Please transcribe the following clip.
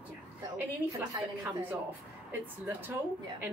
Yeah. And any fluff that comes off, it's little, and